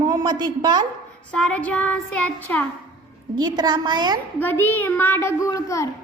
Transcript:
मोहम्मद इक्बाल. सारे जहां से अच्छा. गीत रामायण. गदी माडगुळकर.